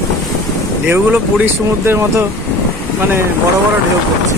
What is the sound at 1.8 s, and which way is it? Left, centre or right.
Speech, right.